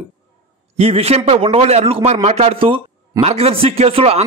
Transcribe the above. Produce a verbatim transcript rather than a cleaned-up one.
ఈ విషయంపై ఉండవల్లి అరుణ్ కుమార్ మాట్లాడుతూ మార్గదర్శి కేసులో.